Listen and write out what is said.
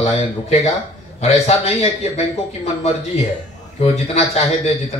पलायन रुकेगा। और ऐसा नहीं है कि ये बैंकों की मनमर्जी है कि वो जितना चाहे दे, जितना।